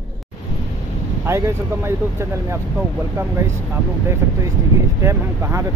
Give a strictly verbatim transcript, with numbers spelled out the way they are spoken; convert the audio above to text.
Hi guys, welcome my YouTube channel में आप सबका welcome guys. आप लोग देख सकते हो इस जगह इस टाइम हम कहाँ पे।